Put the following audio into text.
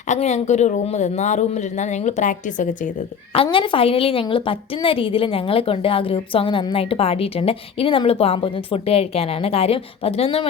അങ്ങനെ ഞങ്ങൾക്കൊരു റൂം തന്നു. ആ റൂമിലിരുന്നാണ് ഞങ്ങൾ പ്രാക്ടീസൊക്കെ ചെയ്തത്. അങ്ങനെ ഫൈനലി ഞങ്ങൾ പറ്റുന്ന രീതിയിൽ ഞങ്ങളെ കൊണ്ട് ആ ഗ്രൂപ്പ് സോങ് നന്നായിട്ട് പാടിയിട്ടുണ്ട്. ഇനി നമ്മൾ പോകാൻ പോകുന്നത് ഫുഡ് കഴിക്കാനാണ്. കാര്യം 11.